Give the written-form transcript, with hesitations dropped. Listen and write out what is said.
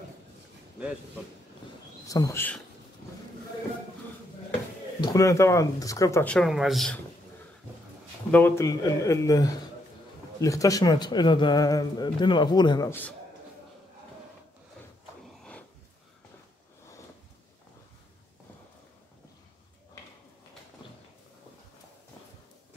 ماشي اتفضل. استنى نخش. دخولنا طبعا التذكرة بتاعت شارع المعز دوت اللي اختشمت. إيه ده؟ ده الدنيا مقفولة هنا أصلا.